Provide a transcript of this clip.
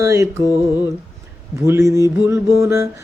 মায়ের কোল। ভুলিনি ভুলবো না।